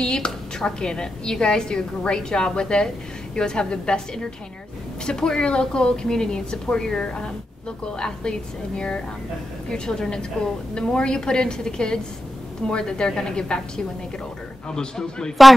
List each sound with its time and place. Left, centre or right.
0.0 s a sound: left
0.7 s a woman's voice: left
6.9 s a woman's voice: left
15.4 s speech: centre